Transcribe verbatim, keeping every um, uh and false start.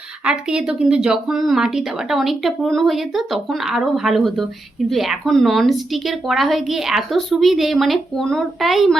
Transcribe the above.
আটকে যেত। কিন্তু যখন মাটির তাওয়াটা অনেকটা পুরনো হয়ে যেত তখন আরও ভালো হতো। কিন্তু এখন ননস্টিকের কড়া হয়ে গিয়ে এত সুবিধে, মানে কোনোটাই।